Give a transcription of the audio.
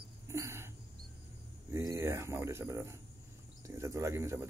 Iya, mau deh sahabat. Tinggal satu lagi nih sahabat.